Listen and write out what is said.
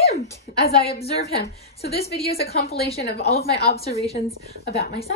Him as I observe him. So this video is a compilation of all of my observations about my son.